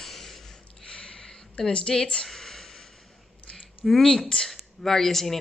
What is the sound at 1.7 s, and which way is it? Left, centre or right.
Speech, left.